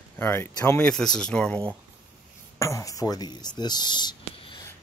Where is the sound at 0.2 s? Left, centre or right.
Centre.